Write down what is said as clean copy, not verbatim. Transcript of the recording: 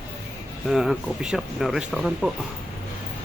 Coffee shop na restaurant po.